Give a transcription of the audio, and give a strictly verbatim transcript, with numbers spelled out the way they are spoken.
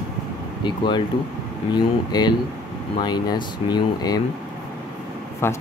Equal to mu L minus mu M. First.